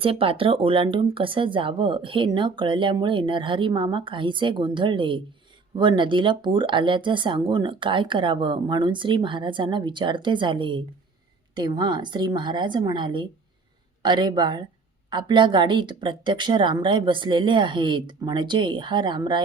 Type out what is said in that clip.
पात्र ओलांडून कसं जावं हे न कळल्यामुळे नरहरीमामा काहीसे गोंधळले व नदीला पूर आल्याचं सांगून काय करावं म्हणून श्री महाराजांना विचारते झाले. तेव्हा श्री महाराज म्हणाले, अरे बाळ, आपल्या गाडीत प्रत्यक्ष रामराय बसलेले आहेत. म्हणजे हा रामराय.